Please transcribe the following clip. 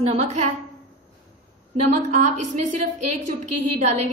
नमक है। नमक आप इसमें सिर्फ एक चुटकी ही डालेंगे।